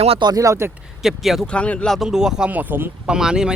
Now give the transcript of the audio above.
ว่าตอนที่เราจะเก็บเกี่ยวทุกครั้งเนี่ยเราต้องดูว่าความเหมาะสมประมาณนี้ไหม